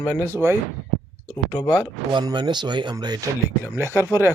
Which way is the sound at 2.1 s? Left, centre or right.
Right.